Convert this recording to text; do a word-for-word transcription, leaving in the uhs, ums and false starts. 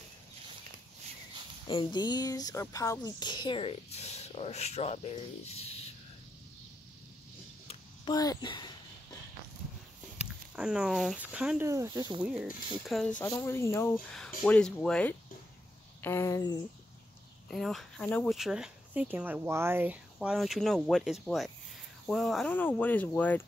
And these are probably carrots or strawberries. But I know it's kinda just weird because I don't really know what is what. And you know, I know what you're thinking, like, why, why don't you know what is what? Well, I don't know what is what.